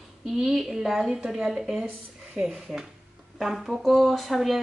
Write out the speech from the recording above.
Y la editorial es GG. Tampoco sabría